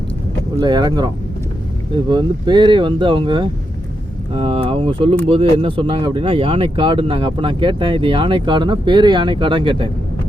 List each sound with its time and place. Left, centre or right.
0.6 s speech: centre